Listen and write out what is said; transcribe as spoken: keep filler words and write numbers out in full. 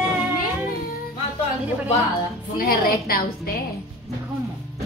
Más toda encorvada. Póngase recta usted. ¿Cómo?